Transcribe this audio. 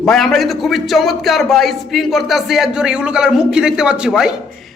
ভাই আমরা কিন্তু খুবই চমৎকার ভাই স্প্রিং করতে আসছি, এক জোড়া ইউলো কালার মুখী দেখতে পাচ্ছি ভাই।